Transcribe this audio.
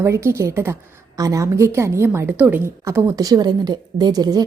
വഴിക്ക് കേട്ടതാ അനാമികയ്ക്ക് അനിയെ മടുത്തു തുടങ്ങി. അപ്പൊ മുത്തശ്ശി പറയുന്നുണ്ട്, ദേ ജലജ.